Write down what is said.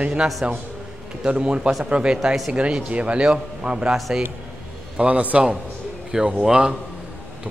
Grande nação. Que todo mundo possa aproveitar esse grande dia, valeu? Um abraço aí. Fala, nação, aqui é o Juan. Tô